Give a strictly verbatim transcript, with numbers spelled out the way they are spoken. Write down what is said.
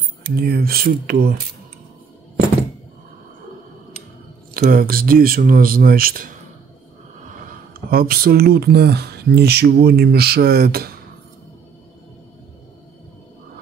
Не, все то. Так, здесь у нас, значит, абсолютно ничего не мешает.